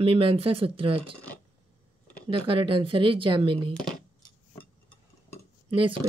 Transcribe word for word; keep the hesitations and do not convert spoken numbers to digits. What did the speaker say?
Mimamsa Sutras. The correct answer is Jaimini. Next.